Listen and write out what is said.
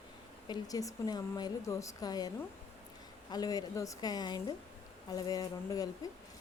పెళ్లి చేసుకునే అమ్మాయిలు దోసకాయను అలోవెరా, దోసకాయ and aloe vera రెండు కలిపి.